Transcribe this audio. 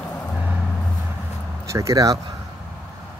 Check it out.